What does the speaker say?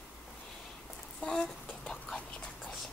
さて、どこに隠し